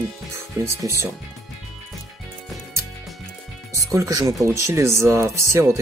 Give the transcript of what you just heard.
В принципе, все. Сколько же мы получили за все вот